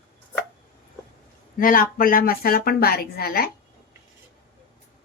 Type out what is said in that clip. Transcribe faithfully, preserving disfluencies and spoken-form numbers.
झाला आपला मसाला पण बारीक झालाय.